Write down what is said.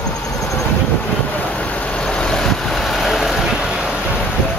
(no speech)